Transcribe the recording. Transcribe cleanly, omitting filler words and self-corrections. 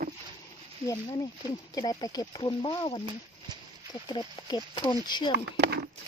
เย็นแล้วนี่จะได้ไปเก็บพรุนบ่วันนี้ จะเก็บพรุนเชื่อม